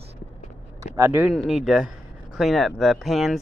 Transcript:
I do need to clean up the pans.